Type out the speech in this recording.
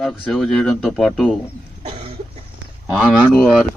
సేవ చేయడంతో పాటు ఆనాడు వారికి.